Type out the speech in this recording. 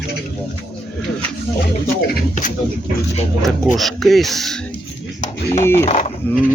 Також кейс і.